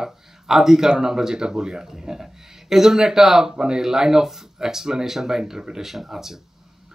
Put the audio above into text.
আদি কারণ আমরা যেটা বলি আর কি। হ্যাঁ, এই ধরনের একটা মানে line of explanation বা ইন্টারপ্রিটেশন আছে।